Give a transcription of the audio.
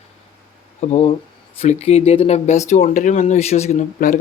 അപ്പോൾ ഫ്ലിക്ക് ഇദ്ദേഹത്തിന്റെ ബെസ്റ്റ് കൊണ്ടുവരുമെന്ന് വിശ്വസിക്കുന്നു. പ്ലെയർ.